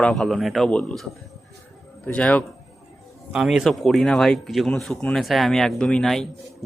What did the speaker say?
ভালো না, এটাও বলবো সাথে। তো যাই হোক, আমি এসব করি না ভাই, যে কোনো শুকনো নেশায় আমি একদমই নাই।